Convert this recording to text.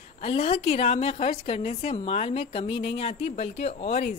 अल्लाह की राह में खर्च करने से माल में कमी नहीं आती बल्कि और।